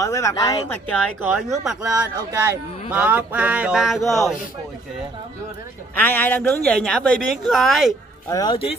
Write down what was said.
Quay mặt qua hướng mặt trời, cội ngước mặt lên. Ok. 1, 2, 3, go. Ai đang đứng về Nhã Vi biến coi. Trời ơi, Chí.